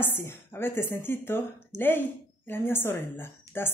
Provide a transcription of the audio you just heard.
Sì, avete sentito? Lei è la mia sorella. Da.